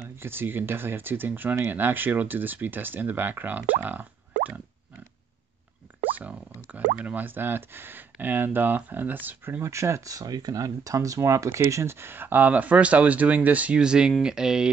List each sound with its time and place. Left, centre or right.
0.0 s speech: right
6.1 s speech: centre
9.6 s speech: right; by 14.7 s centre